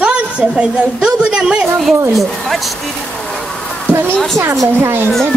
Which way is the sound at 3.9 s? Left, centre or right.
Right.